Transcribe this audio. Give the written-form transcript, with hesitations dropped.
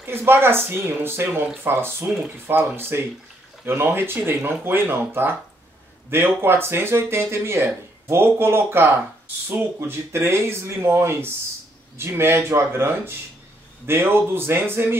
Aqueles bagacinhos, não sei o nome que fala, sumo que fala, não sei. Eu não retirei, não coei não, tá? Deu 480 ml. Vou colocar suco de 3 limões de médio a grande. Deu 200 ml.